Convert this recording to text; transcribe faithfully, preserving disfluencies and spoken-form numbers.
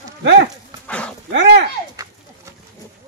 లే లేరే.